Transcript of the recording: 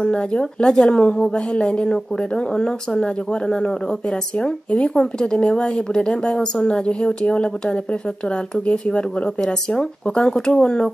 Sonnaajo lajal mum huuɓa hella e nde nokkuure ɗon. On non sonnaajo ko waɗananooɗo opération. E wii kumpite ɗe men waawi heɓude ɗen, ɓay on sonnaajo hewti e on labutaane préfectoral Tuge fii waɗugol opération. Ko kanko tun wonnoo.